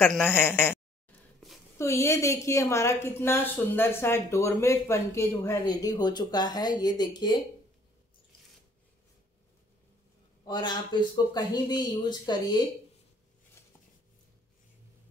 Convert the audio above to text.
करना है। तो ये देखिए हमारा कितना सुंदर सा डोरमेट बनके जो है रेडी हो चुका है। ये देखिए, और आप इसको कहीं भी यूज करिए।